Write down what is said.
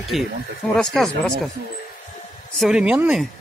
Какие? Ну, рассказывай, рассказывай. Современные?